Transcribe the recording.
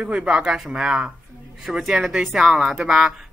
最后一步要干什么呀？是不是建立对象了，对吧？